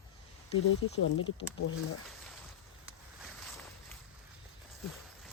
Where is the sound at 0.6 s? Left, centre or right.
Left.